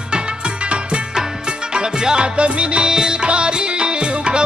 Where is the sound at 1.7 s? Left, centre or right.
Right.